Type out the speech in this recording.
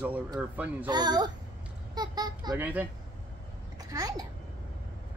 All over, or Funyuns all over you. You like anything? Kind of.